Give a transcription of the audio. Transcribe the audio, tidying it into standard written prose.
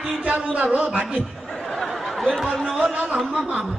तीन चार उधार हो भाजी। वेळ बोलणं हो लाल हम्मा।